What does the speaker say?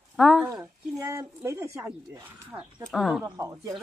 啊。嗯，今年没太下雨，看这土豆都好，捡。